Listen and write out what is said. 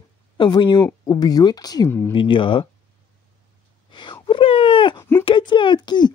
Вы не убьете меня? Ура! Мы котятки!